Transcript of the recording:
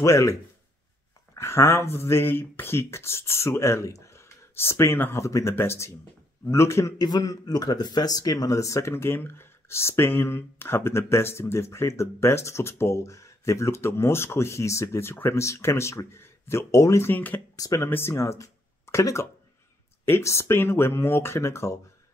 Early. Have they peaked too early? Spain have been the best team. Even looking at the first game and the second game, Spain have been the best team. They've played the best football. They've looked the most cohesive. They've chemistry. The only thing Spain are missing are clinical. If Spain were more clinical,